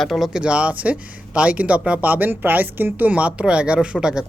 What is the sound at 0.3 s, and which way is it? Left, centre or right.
Speech, right.